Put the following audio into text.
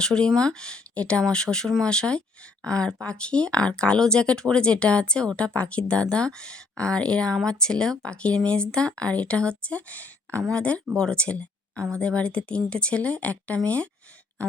শাশুড়ি মা, এটা আমার শ্বশুর মশাই আর পাখি। আর কালো জ্যাকেট পরে যেটা আছে ওটা পাখির দাদা, আর এরা আমার ছেলে, পাখির মেজদা, আর এটা হচ্ছে আমাদের বড় ছেলে। আমাদের বাড়িতে তিনটে ছেলে একটা মেয়ে।